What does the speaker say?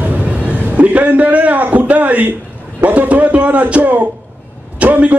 Nikaendelea kudai watoto wetu hawana choo. Choo.